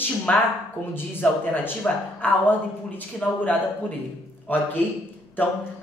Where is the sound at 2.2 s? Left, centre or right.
Left.